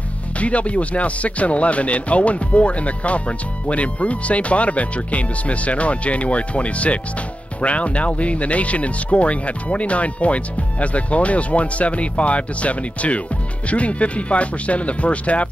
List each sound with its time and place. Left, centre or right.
0.4 s speech: left